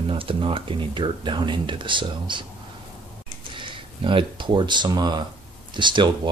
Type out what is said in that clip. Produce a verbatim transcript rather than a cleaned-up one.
Not to knock any dirt down into the cells. Now I poured some uh, distilled water.